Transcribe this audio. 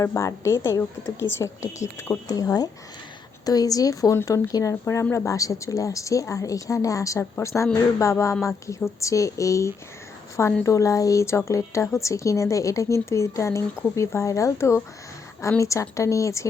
Birthday, তাই ওকে তো কিছু একটা গিফট করতেই হয়। তো এই যে ফোন টোন কেনার পর আমরা বাসায় চলে আসছি। আর এখানে আসার পর সামিরুর বাবা আমাকে হচ্ছে এই ফান্ডোলা এই চকলেটটা হচ্ছে কিনে দেয়। এটা কিন্তু ইদানিং খুবই ভাইরাল। তো আমি 4টা নিয়েছি।